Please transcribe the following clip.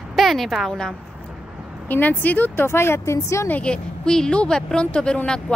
Bene Paola, innanzitutto fai attenzione che qui il lupo è pronto per un agguato.